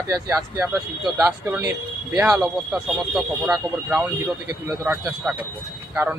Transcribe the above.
আছি। আজকে আমরা শিলচর দাস কলোনির বেহাল অবস্থা সমস্ত খবরাখবর গ্রাউন্ড জিরো থেকে তুলে ধরার চেষ্টা করব। কারণ